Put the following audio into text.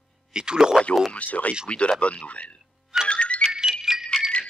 Et tout le royaume se réjouit de la bonne nouvelle.